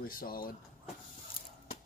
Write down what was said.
Really solid.